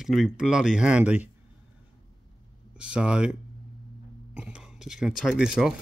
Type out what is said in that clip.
It's going to be bloody handy. So just going to take this off.